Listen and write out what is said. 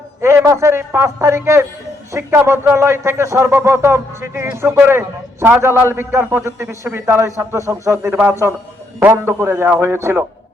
এই মাসের 5 তারিখে শিক্ষা মন্ত্রণালয় থেকে সর্বপ্রথম চিঠি ইস্যু করে শাহজালাল বিজ্ঞান প্রযুক্তি বিশ্ববিদ্যালয় ছাত্র সংসদ নির্বাচন বন্ধ করে দেওয়া হয়েছিল।